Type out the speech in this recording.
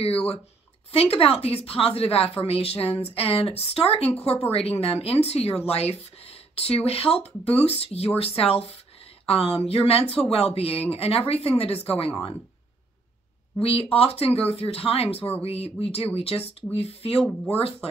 To think about these positive affirmations and start incorporating them into your life to help boost yourself, your mental well-being, and everything that is going on. We often go through times where we feel worthless.